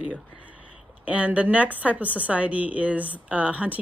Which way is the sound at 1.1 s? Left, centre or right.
Right.